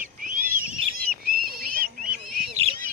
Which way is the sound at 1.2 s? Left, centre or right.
Right.